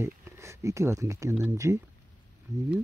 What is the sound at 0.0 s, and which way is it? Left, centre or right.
Speech, right.